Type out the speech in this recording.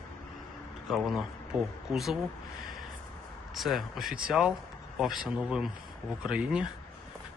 Така вона по кузову. Це офіціал, покупався новим в Україні.